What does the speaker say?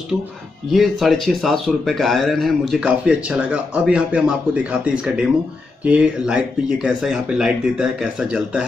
दोस्तों ये 650-700 रुपये का आयरन है, मुझे काफ़ी अच्छा लगा। अब यहाँ पे हम आपको दिखाते हैं इसका डेमो कि लाइट पे ये कैसा यहाँ पे लाइट देता है, कैसा जलता है।